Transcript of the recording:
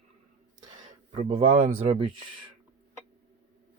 Próbowałem zrobić.